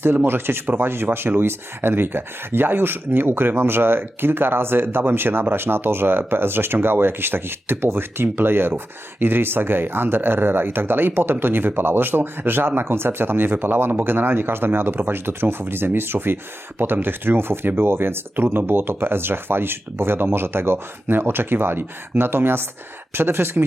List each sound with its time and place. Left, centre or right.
0.0 s speech: right